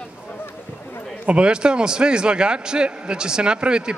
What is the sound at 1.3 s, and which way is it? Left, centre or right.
A man's voice, centre.